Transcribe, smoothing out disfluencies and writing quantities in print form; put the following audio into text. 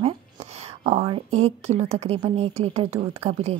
है और 1 किलो तकरीबन 1 लीटर दूध का भी ले।